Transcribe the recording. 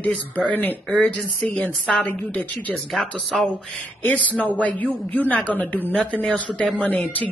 This burning urgency inside of you that you just got to solve. It's no way you're not going to do nothing else with that money until